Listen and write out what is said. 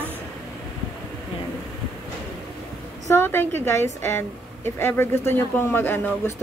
Ayan. So, thank you guys, and if ever gusto nyo pong gusto